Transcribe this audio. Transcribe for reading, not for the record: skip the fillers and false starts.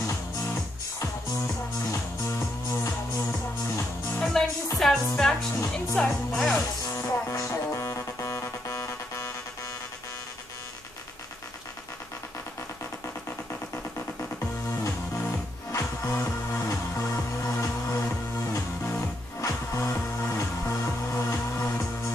I learned his satisfaction inside and out.